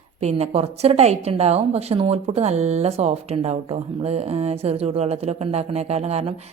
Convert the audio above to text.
പിന്നെ കുറച്ചൊരു ടൈറ്റ് ഉണ്ടാവും, പക്ഷെ നൂൽപുട്ട് നല്ല സോഫ്റ്റ് ഉണ്ടാവും കേട്ടോ. നമ്മൾ ചെറു ചൂടുവെള്ളത്തിലൊക്കെ ഉണ്ടാക്കണേക്കാളും, കാരണം.